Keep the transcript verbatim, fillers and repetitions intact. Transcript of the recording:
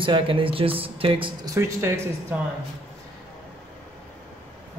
Seconds. It just takes, switch takes its time.